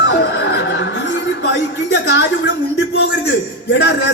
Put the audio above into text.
നീ ഇനി ബൈക്കിന്റെ കാര്യം ഇവിടെ മുണ്ടിപ്പോകരുത്. എടാ.